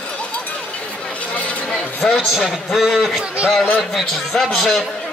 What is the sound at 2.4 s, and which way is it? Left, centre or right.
A man's voice, centre.